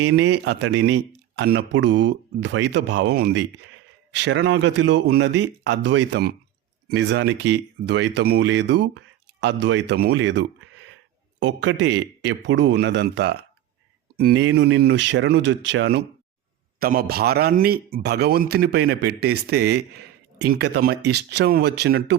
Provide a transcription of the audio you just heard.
నేనే అతడిని అన్నప్పుడు ద్వైత భావం ఉంది. శరణాగతిలో ఉన్నది అద్వైతం. నిజానికి ద్వైతము లేదు, అద్వైతము లేదు. ఒక్కటే ఎప్పుడూ ఉన్నదంతా. నేను నిన్ను శరణుజొచ్చాను. తమ భారాన్ని భగవంతుని పైన పెట్టేస్తే ఇంక తమ ఇష్టం వచ్చినట్టు.